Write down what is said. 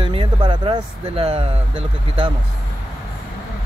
Para atrás de lo que quitamos.